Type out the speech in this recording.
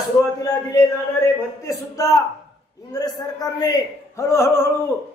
सुरुवातीला दिले जाणारे भत्ते सुद्धा इंग्रज सरकारने हळूहळू हळू.